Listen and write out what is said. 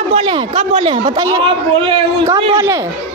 बोले हैं, कब बोले हैं बताइए? आप बोले। कब बोले?